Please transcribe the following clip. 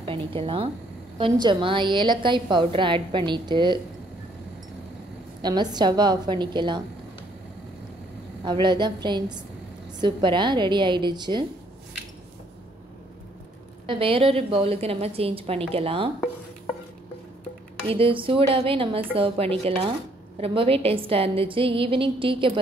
பண்ணிக்கலாம். கொஞ்சமாக ஏலக்காய் பவுடரை ஆட் பண்ணிவிட்டு நம்ம ஸ்டவ்வை ஆஃப் பண்ணிக்கலாம். அவ்வளோதான் ஃப்ரெண்ட்ஸ், சூப்பராக ரெடி ஆயிடுச்சு. வேறொரு பவுலுக்கு நம்ம சேஞ்ச் பண்ணிக்கலாம். இது சூடாகவே நம்ம சர்வ் பண்ணிக்கலாம். ரொம்பவே டேஸ்ட்டாக இருந்துச்சு. ஈவினிங் டீக்கு.